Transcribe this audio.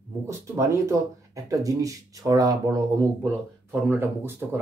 মুখস্থ বানিয়ে তো একটা জিনিস ছড়া বলো, অমুক বলো, ফর্মুলাটা মুখস্থ করা।